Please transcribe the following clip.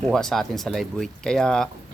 Kuha sa atin sa live weight. Kaya